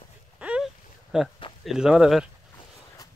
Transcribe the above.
Heh, Elizan'a da ver.